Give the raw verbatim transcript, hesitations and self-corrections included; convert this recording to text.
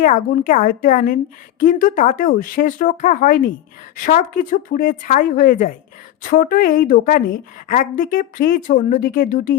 আগুনকে আয়ত্তে আনেন, কিন্তু তাতেও শেষ রক্ষা হয়নি। সব কিছু পুড়ে ছাই হয়ে যায়। ছোট এই দোকানে একদিকে ফ্রিজ, অন্যদিকে দুটি।